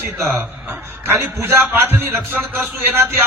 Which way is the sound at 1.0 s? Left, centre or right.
Right.